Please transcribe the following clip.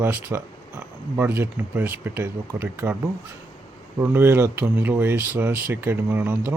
రాష్ట్ర బడ్జెట్ను ప్రవేశపెట్టేది ఒక రికార్డు. 2009లో వైఎస్ రాజశేఖర రెడ్డి మరణానంతరం.